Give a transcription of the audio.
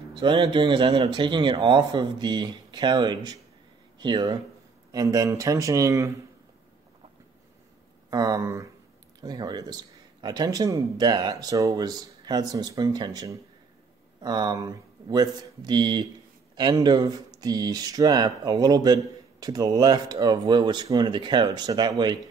So what I ended up doing is I ended up taking it off of the carriage here and then tensioning, I think how I did this. I tensioned that so it was had some spring tension with the end of the strap a little bit to the left of where it would screw into the carriage, so that way